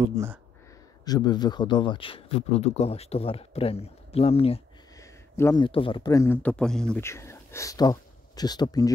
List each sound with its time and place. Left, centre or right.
0.0 s speech: centre
1.0 s speech: centre